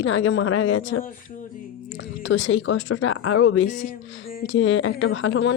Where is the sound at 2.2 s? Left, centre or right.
Left.